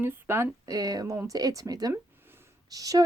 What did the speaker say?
Henüz ben monte etmedim. Şöyle.